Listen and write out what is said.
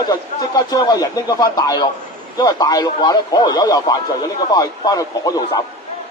就即刻將個人拎咗翻大陸，因為大陸話咧嗰條友又犯罪，就拎咗翻去嗰度審。